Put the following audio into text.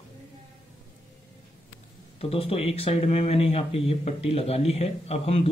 तो दोस्तों एक साइड में मैंने यहाँ पे ये पट्टी लगा ली है। अब हम